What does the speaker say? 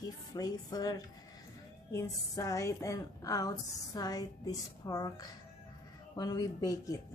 Flavor inside and outside this pork when we bake it.